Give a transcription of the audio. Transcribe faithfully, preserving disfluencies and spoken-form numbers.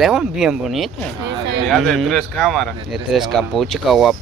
Bien bonito. Sí, de tres cámaras. De tres capuchicas, guapo.